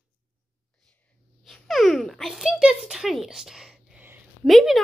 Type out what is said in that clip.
I think that's the tiniest. Maybe not.